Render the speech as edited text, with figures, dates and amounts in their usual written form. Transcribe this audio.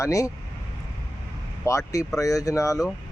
కానీ పార్టీ ప్రయోజనాలు,